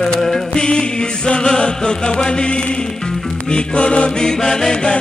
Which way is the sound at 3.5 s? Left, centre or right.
Left.